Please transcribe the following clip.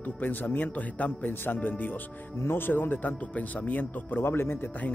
Tus pensamientos están pensando en Dios. No sé dónde están tus pensamientos, probablemente estás en